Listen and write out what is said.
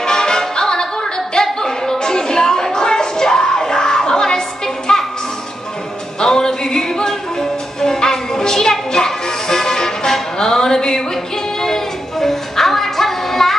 I wanna go to the devil. She's not a Christian. I wanna spit tax. I wanna be evil and cheat at jacks. I wanna be wicked. I wanna tell.